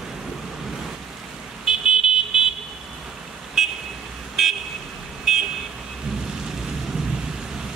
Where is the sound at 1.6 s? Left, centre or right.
Centre.